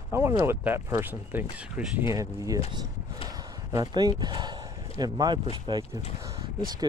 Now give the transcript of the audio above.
I want to know what that person thinks Christianity is. And I think, in my perspective, this